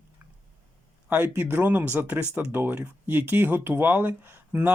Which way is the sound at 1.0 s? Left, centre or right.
Right.